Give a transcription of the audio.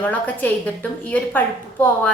ങ്ങളൊക്കെ ചെയ്തിട്ടും ഈ ഒരു പഴുപ്പ് പോവാ.